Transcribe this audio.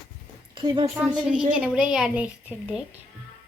Kıymasını Şu anda biz şimdi iyicene buraya yerleştirdik.